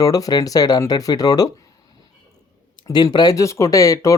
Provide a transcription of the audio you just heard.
Road, front side 100 feet road. దీని price చూసుకుంటే.